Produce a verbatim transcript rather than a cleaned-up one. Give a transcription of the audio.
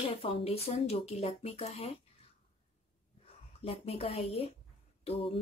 है फाउंडेशन जो कि लैक्मे का है, लैक्मे का है ये। तो।